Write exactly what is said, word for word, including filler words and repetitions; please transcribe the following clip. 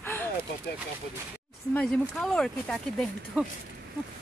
É, pra ter a capa de... Vocês imaginam o calor que tá aqui dentro.